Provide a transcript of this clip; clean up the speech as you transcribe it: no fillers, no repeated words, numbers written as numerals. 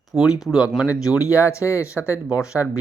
পরিপূরক, মানে জড়িয়ে আছে এর সাথে বর্ষার।